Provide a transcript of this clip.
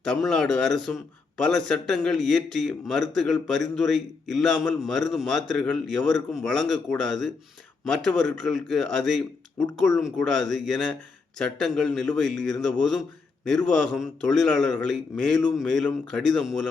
தமிழ்நாடு அரசும் பல சட்டங்கள் இயற்றி மருத்துகள் பரிந்துரை இல்லாமல் மருந்து மாத்திரைகள் எவருக்கும் வழங்கக்கூடாது, மற்றவர்களுக்கு அதை உட்கொள்ளும் கூடாது என சட்டங்கள் நிலுவையில் இருந்தபோதும் நிர்வாகம் தொழிலாளர்களை மேலும் மேலும் கடிதம் மூலம்.